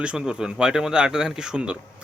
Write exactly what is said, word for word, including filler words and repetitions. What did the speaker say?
মধ্যে পড়তে পারেন। হোয়াইটের মধ্যে আরেকটা দেখেন কি সুন্দর।